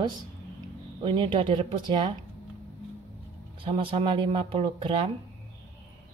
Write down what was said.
Ini udah direbus ya. Sama-sama 50 gram.